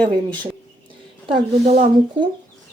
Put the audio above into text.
Вимішаю. Так, додала муку.